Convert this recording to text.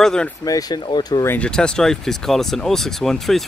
Further information or to arrange a test drive, please call us on 061 33.